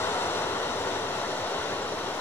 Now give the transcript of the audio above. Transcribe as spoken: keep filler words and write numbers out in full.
(no speech)